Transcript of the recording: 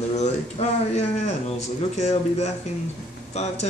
They were like, all right, yeah. And I was like, okay, I'll be back in 5-10.